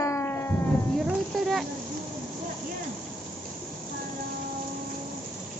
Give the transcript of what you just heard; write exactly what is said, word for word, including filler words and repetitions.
Biru itu, Dak.